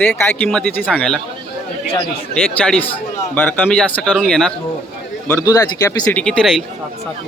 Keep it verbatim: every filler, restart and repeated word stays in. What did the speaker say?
ते काय किंमतीची सांगायला? एक चाळीस. बरं, कमी जास्त करून घेणार. बरं, दुधाची कॅपॅसिटी किती राहील?